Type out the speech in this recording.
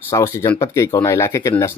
श्रावस्ती जनपद के इकौना इलाके के नेशनल।